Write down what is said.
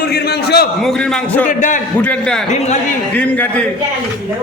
মুরগির মাংস, মুগরির মাংস, বুটের ডাল, বুটের ডাল, ডিম ঘাটি, ডিম ঘাটি।